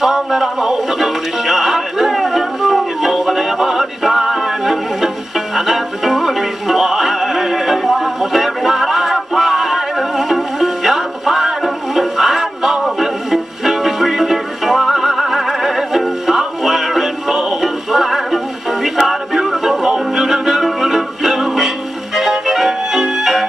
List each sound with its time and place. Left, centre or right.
0.0 s music: centre